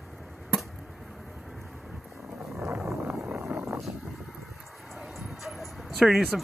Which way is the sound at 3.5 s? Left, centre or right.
Right.